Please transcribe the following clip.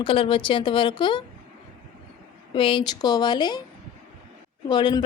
Colour వచ్చేంత వరకు వేయించుకోవాలి. గోల్డెన్.